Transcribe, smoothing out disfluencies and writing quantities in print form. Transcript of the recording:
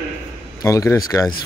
Oh, look at this, guys.